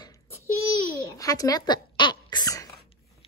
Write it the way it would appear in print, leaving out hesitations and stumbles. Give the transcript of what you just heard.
T. How to make the X.